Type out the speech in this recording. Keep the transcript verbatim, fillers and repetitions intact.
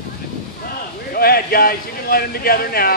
Go ahead, guys. You can light them together now.